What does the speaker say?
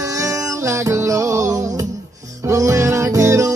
Like a log, but when I get on.